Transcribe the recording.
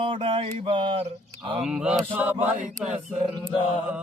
Driver, আমরা সবাই passenger.